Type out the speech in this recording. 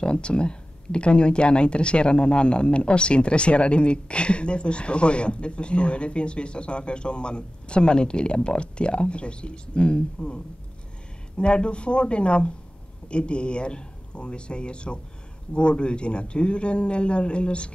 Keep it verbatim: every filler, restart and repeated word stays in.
Sånt som är, det kan ju inte gärna intressera någon annan, men oss intresserar det mycket. Det förstår jag, det förstår jag. Det finns vissa saker som man... Som man inte vill ge bort, ja. Precis. Mm. Mm. När du får dina idéer, om vi säger så, går du ut i naturen eller, eller